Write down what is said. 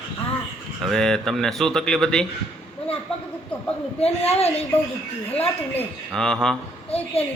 હા. હવે તમને શું તકલીફ હતી? મને આ પગ દુખતો, પગની પેની આવે ને એ બહુ દુખતી, હલાતું નહીં. હા હા. એ પેની.